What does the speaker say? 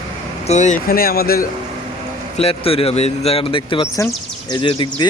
তো এখানে আমাদের ফ্ল্যাট তৈরি হবে। এই যে জায়গাটা দেখতে পাচ্ছেন, এই যে দিক দিয়ে।